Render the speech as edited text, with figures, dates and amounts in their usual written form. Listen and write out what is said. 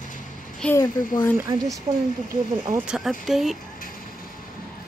Hey everyone, I just wanted to give an Ulta update.